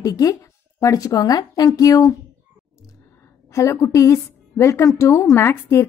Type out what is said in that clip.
படிச்சுக்கோங்க. Thank you. Hello குட்டீஸ், welcome to maths.